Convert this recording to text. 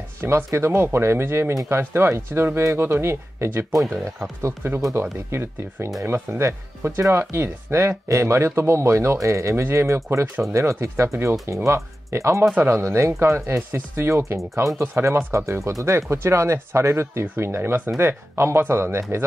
しますけども、この MGM に関しては1ドル米ごとに10ポイントね、獲得することができるっていう風になりますんで、こちらはいいですね。マリオットボンボイの MGM コレクションでの適格料金は、アンバサダーの年間支出要件にカウントされますかということで、こちらはね、されるっていう風になりますんで、アンバサダーね、目指